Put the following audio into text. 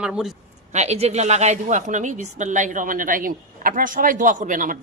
আমার মরিচ, হ্যাঁ, এই যেগুলো লাগাই দিব এখন আমি। বিসমিল্লাহির রহমানির রহিম। আপনারা সবাই দোয়া করবেন আমার।